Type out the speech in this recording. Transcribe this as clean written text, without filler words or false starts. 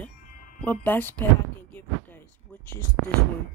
What best pet I can give you guys, which is this one.